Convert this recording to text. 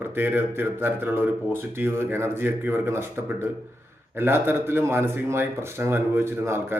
പ്രത്യേക തരത്തിലുള്ള ഒരു പോസിറ്റീവ് എനർജിയൊക്കെ ഇവർക്ക് നഷ്ടപ്പെട്ട് എല്ലാ തരത്തിലും മാനസികമായി പ്രശ്നങ്ങൾ അനുഭവിച്ചിരുന്ന ആൾക്കാർ.